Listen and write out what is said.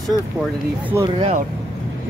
Surfboard and he floated out.